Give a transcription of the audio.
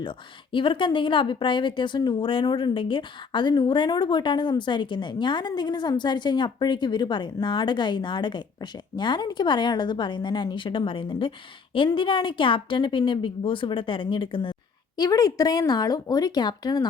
ഇവർക്ക് എന്തെങ്കിലും അഭിപ്രായ വ്യത്യാസം നൂറേനോടുണ്ടെങ്കിൽ അത് നൂറേനോട് പോയിട്ടാണ് സംസാരിക്കുന്നത്. ഞാൻ എന്തെങ്കിലും സംസാരിച്ച് കഴിഞ്ഞാൽ അപ്പോഴേക്കും ഇവർ പറയും നാടകമായി നാടകമായി. പക്ഷേ എനിക്ക് പറയാനുള്ളത് പറയുന്നതിന് അനീഷേട്ടൻ പറയുന്നുണ്ട്, എന്തിനാണ് ക്യാപ്റ്റനെ പിന്നെ ബിഗ് ബോസ് ഇവിടെ തിരഞ്ഞെടുക്കുന്നത്? ഇവിടെ ഇത്രയും നാളും ഒരു ക്യാപ്റ്റനെ